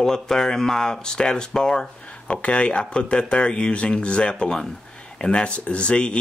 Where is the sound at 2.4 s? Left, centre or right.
Left.